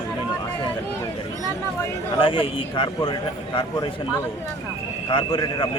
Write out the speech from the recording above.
నేను ఆశ్రయం కల్పించడం జరిగింది. అలాగే ఈ కార్పొరేషన్లో కార్పొరేటర్.